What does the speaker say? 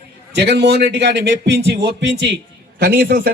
జగన్మోహన్ రెడ్డి గారిని మెప్పించి ఒప్పించి కనీసం.